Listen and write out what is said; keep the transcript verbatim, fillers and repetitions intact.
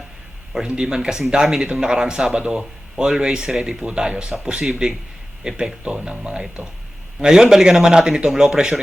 or hindi man kasing dami nitong nakaraang Sabado, always ready po tayo sa posibleng epekto ng mga ito. Ngayon, balikan naman natin itong low pressure.